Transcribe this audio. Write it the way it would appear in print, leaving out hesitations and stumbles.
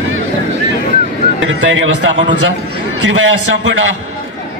तयारी अवस्थामा हुनुहुन्छ। कृपया सम्पूर्ण।